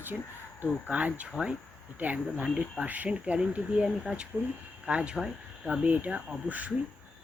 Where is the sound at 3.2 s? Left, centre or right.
Centre.